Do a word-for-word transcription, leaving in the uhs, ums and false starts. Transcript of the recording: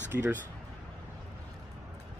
Skeeters.